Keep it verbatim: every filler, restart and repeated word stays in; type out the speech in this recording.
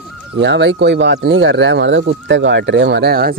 यहाँ भाई कोई बात नहीं कर रहा है हमारे, तो कुत्ते काट रहे हैं हमारे यहाँ।